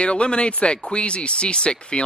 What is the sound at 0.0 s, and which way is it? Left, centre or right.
Speech, left.